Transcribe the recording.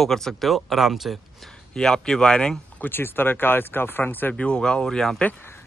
कर सकते हो आराम से। ये आपकी वायरिंग कुछ इस तरह का इसका फ्रंट से व्यू होगा और यहाँ पे।